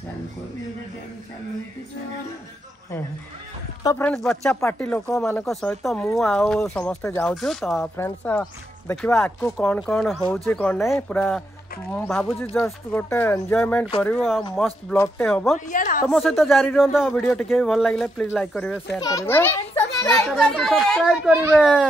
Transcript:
ତ friends, Bachcha party ଲୋକମାନଙ୍କ ସହିତ ମୁଁ ଆଉ ସମସ୍ତେ ଯାଉଛୁ। ତ ଫ୍ରେଣ୍ଡସ୍, ଦେଖିବା ଆଗକୁ କ'ଣ କ'ଣ ହେଉଛି କ'ଣ ନାହିଁ। ପୁରା ମୁଁ ଭାବୁଛି ଜଷ୍ଟ ଗୋଟେ ଏନ୍ଜୟମେଣ୍ଟ କରିବୁ ଆଉ ମସ୍ତ ବ୍ଲଗ୍ଟେ ହେବ। ତ ମୋ ସହିତ ଜାରି ରୁହନ୍ତୁ। ଆଉ ଭିଡ଼ିଓ ଟିକେ ବି ଭଲ ଲାଗିଲେ ପ୍ଲିଜ୍ ଲାଇକ୍ କରିବେ, ସେୟାର କରିବେ, ମୋ ଚ୍ୟାନେଲକୁ ସବସ୍କ୍ରାଇବ୍ କରିବେ।